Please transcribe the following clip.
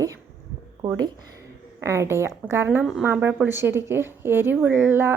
കൂടി ആഡ് ചെയ്യാം. കാരണം മാമ്പഴ പുളിശ്ശേരിക്ക് എരിവുള്ള